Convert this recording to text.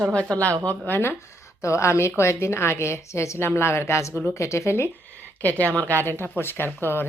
হয়তো লাউ হবে না। তো আমি কয়েকদিন আগে চেয়েছিলাম লাউয়ের গাছগুলো কেটে ফেলি, কেটে আমার গার্ডেনটা পরিষ্কার করে।